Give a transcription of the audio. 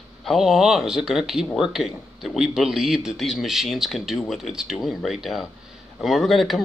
How long is it going to keep working that we believe that these machines can do what it's doing right now? And we're going to come